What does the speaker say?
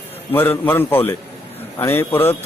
मरण पावले आणि परत.